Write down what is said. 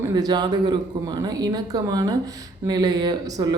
இந்த ஜாதகருக்குமான இணக்கமான நிலையை சொல்ல.